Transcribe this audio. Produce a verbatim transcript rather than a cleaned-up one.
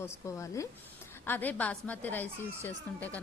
పోసుకోవాలి. అదే basmati rice use చేస్తుంటే కనుక.